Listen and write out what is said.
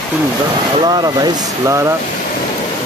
Şimdi de Lara'dayız. Lara.